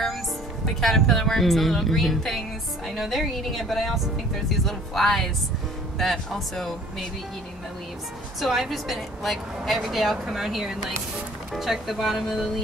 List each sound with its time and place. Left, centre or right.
0.7 s a woman's voice: centre
8.4 s a woman's voice: centre